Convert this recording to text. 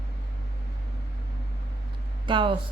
9